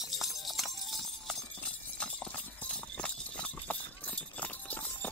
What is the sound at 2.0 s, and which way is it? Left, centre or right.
Clip-clop, centre.